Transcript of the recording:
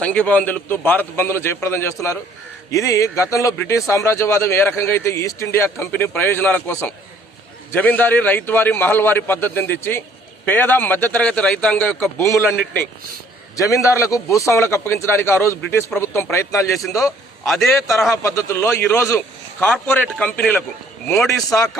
సంఘీభావం తెలుపుతూ భారత్ బంద్ను జయప్రదం చేస్తున్నారు. ఇది గతంలో బ్రిటిష్ సామ్రాజ్యవాదం ఏ రకంగా అయితే east India company ప్రయోజనాల కోసం జమీందారీ, రైతువారి, మహల్వారి పద్ధతిని తెచ్చి పేద మధ్యతరగతి రైతాంగం యొక్క భూములన్నింటినీ జమీందారులకు, భూస్వాములకు అప్పగించడానికి ఆ రోజు బ్రిటిష్ ప్రభుత్వం ప్రయత్నాలు చేసిందో, అదే తరహా పద్ధతుల్లో ఈరోజు కార్పొరేట్ కంపెనీలకు మోడీ షా.